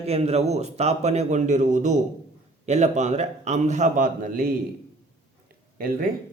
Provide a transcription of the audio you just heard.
ಕೇಂದ್ರವು ಸ್ಥಾಪನೆಗೊಂಡಿರುವುದು ಎಲ್ಲಪ್ಪ ಅಂದರೆ ಅಹಮದಾಬಾದ್ನಲ್ಲಿ. ಎಲ್ರಿ?